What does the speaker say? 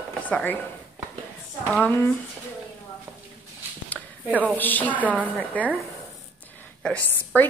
Sorry. Got a little sheet going right there. Got a spray.